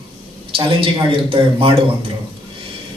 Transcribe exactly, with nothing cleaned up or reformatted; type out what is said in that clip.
Challenging ಆಗಿರುತ್ತೆ, ಮಾಡು ಅಂದರು.